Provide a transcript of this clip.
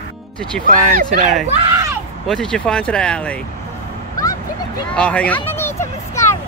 What did you find today? What did you find today, Ali? Oh, hang on.